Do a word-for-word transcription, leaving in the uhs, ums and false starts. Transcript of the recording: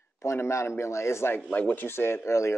Pointing them out and being like, it's like, like what you said earlier.